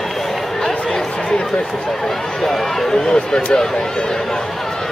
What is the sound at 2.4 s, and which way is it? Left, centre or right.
Speech, centre.